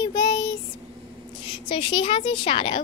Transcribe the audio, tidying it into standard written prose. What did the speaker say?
Anyways, so she has a shadow.